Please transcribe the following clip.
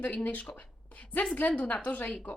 Do innej szkoły. Ze względu na to, że jego